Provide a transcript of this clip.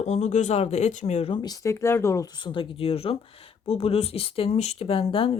Onu göz ardı etmiyorum. İstekler doğrultusunda gidiyorum. Bu bluz istenmişti benden.